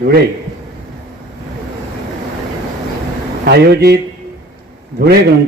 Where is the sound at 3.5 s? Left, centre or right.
Right.